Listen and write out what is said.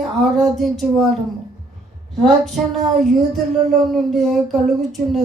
ఆరాధించువారము. రక్షణ యూదులలో నుండి కలుగుచున్నది.